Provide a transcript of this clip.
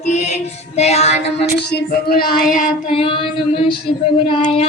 तया नमन श्री प्रभुराया, तया नमन श्री प्रभुराया.